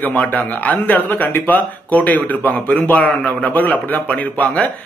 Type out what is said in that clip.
மாட்டாங்க. அந்த இடத்துல கண்டிப்பா கோட்டையை விட்டுருப்பாங்க. பெரும்பாலான நபர்கள் அப்படிதான் பண்ணிருப்பாங்க.